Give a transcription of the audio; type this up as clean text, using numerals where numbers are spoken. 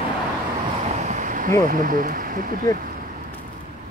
Можно было. И теперь.